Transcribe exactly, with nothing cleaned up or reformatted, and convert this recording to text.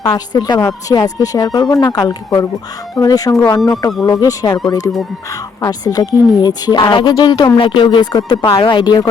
পার্সেলটা ভাবছি আজকে শেয়ার করব না কালকে করব, তোমাদের সঙ্গে অন্য একটা ব্লগে শেয়ার করে দেবো পার্সেলটা কি নিয়েছি। আর আগে যদি তোমরা কেউ গেস করতে পারো, আইডিয়া।